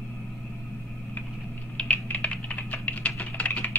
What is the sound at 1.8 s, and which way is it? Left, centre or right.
Typing, left.